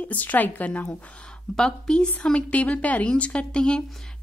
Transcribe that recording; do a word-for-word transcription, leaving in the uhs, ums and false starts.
Strike करना हो। Work piece हम एक टेबल पे अरेंज करते हैं।